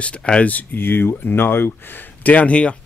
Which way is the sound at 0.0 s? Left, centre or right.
Left.